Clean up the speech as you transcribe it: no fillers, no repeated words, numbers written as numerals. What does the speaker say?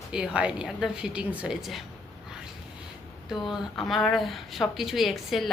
এ হয়নি, একদম ফিটিংস হয়েছে। তো আমার সব কিছু এক্সেল।